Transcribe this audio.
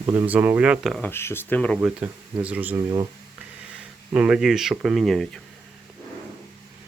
Будемо замовляти, а що з тим робити, незрозуміло. Ну, надіюсь, що поміняють.